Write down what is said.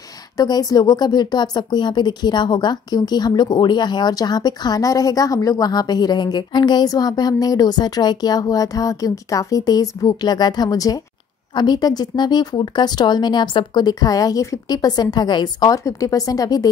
तो गाइस लोगों का भीड़ तो आप सबको यहाँ पे दिख ही रहा होगा, क्योंकि हम लोग ओडिया है और जहाँ पे खाना रहेगा हम लोग वहाँ पे ही रहेंगे। एंड गाइस वहाँ पे हमने डोसा ट्राई किया हुआ था क्योंकि काफ़ी तेज़ भूख लगा था मुझे। अभी तक जितना भी फूड का स्टॉल मैंने आप सबको दिखाया ये 50% था गाइस, और 50% अभी।